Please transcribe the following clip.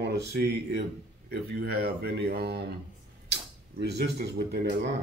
Want to see if you have any resistance within that line.